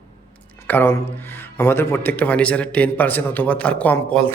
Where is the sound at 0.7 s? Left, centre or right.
Centre.